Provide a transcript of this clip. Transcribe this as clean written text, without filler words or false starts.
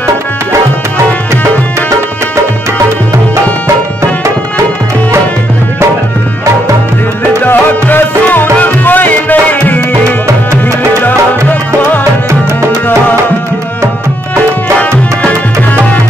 دل دا قصور کوئی نہیں، دل دا وفا نہیں ہوندا۔